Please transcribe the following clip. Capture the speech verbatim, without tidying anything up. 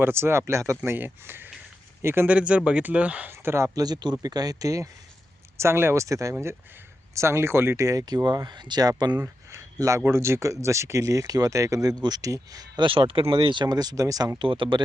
वरचं आपल्या हातात नाही आहे. एकंदरीत जर बघितलं तर आपलं जे तूर पीक आहे ते चांगल्या अवस्थेत आहे, म्हणजे चांगली क्वालिटी आहे किंवा जे आपण लागवड जी क जशी केली आहे किंवा त्या एकंदरीत गोष्टी आता शॉर्टकटमध्ये याच्यामध्ये सुद्धा मी सांगतो. आता बरेच.